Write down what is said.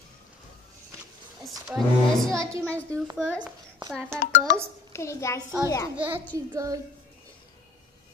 This is what you must do first. 5 5 Ghost. Can you guys see that? After that, you go.